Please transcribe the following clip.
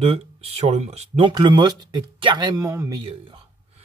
Sur le Most. Donc le Most est carrément meilleur.